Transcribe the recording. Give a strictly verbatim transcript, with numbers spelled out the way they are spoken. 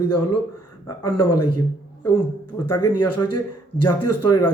দেওয়া হলো আন্নামালাইকে এবং তাকে নিয়ে আসা হয়েছে জাতীয় স্তরে।